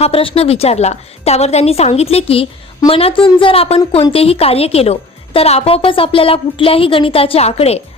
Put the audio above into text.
हा प्रश्न विचारला. त्यावर त्यांनी सांगितले की मनातून जर आपण कोणतेही कार्य केलो तर आपोआपच आपल्याला कुठल्याही गणिताचे आकडे.